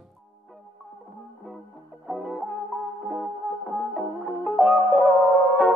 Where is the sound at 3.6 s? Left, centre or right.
Centre.